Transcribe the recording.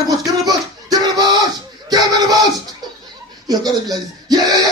Bush, give me the bush, give me the bush, give me the bush. You got it like this. Yeah.